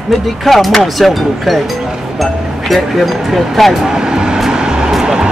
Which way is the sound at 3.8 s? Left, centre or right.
Centre.